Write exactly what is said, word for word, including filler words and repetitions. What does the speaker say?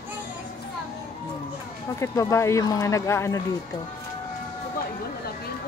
Hmm. Bakit babae yung mga nag-aano dito? Babae ba? Lalaki.